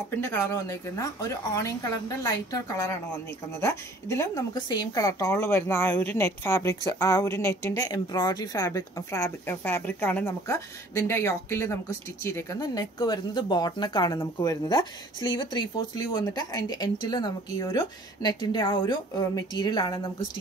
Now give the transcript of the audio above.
ടോപ്പിന്റെ കളർ വന്നിരിക്കുന്ന ഒരു ഓണിയൻ കളറിന്റെ ലൈറ്റർ കളറാണ് വന്നിരിക്കുന്നത്. ഇതിലും നമുക്ക് സെയിം കളർ ടോണിൽ വരുന്ന ആ ഒരു നെറ്റ് ഫാബ്രിക്സ്, ആ ഒരു നെറ്റിന്റെ എംബ്രോയിഡറി ഫാബ്രിക്കാണ് നമുക്ക് ഇതിന്റെ യോക്കിൽ നമുക്ക് സ്റ്റിച്ച് ചെയ്തേക്കുന്നത്. നെക്ക് വരുന്നത് ബോട്ട് നെക്കാണ് നമുക്ക് വരുന്നത്. സ്ലീവ് 3/4 സ്ലീവ് വന്നിട്ട് അതിന്റെ എൻഡിൽ നമുക്ക് ഈ ഒരു നെറ്റിന്റെ ആ ഒരു മെറ്റീരിയൽ ആണ് നമുക്ക് സ്റ്റിച്ച്.